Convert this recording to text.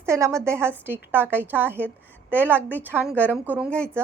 तेलामध्ये ह्या स्टिक टाकायच्या आहेत. तेल अगदी छान गरम करून घ्यायचं.